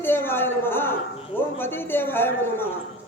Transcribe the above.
దేవాయ నమః. ఓం పతిదేవాయ నమః.